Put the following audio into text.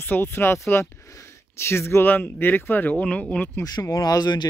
Soğutusuna atılan çizgi olan delik var ya, onu unutmuşum. Onu az önce